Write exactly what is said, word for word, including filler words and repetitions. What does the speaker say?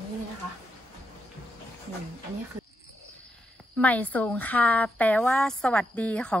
นี่นะคะ นี่อันนี้คือ ใหม่สูงค่ะแปลว่าสวัสดีของ